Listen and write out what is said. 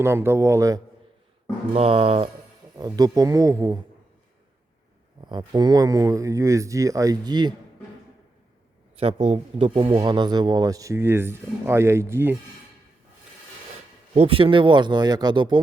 Нам давали на допомогу, по-моєму, USAID. Ця допомога називалась, чи USAID. В общем, не важно, яка допомога.